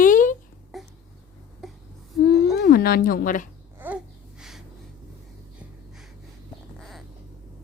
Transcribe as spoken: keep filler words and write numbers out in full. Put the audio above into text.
อืมมันนอนหยงมาเลย